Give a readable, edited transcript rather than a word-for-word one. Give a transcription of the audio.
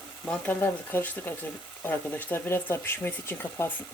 Mantarlarımızı karıştırdık arkadaşlar. Biraz daha pişmesi için kapağı.